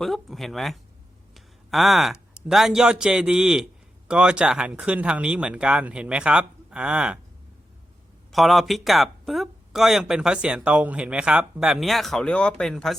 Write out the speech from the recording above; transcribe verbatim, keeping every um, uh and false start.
ปึ๊บเห็นไหม อ่าด้านยอดเจดีย์ก็จะหันขึ้นทางนี้เหมือนกันเห็นไหมครับอ่า พอเราพลิกกลับปึ๊บก็ยังเป็นพระเศียรตรงเห็นไหมครับ แบบนี้เขาเรียกว่าเป็นพระ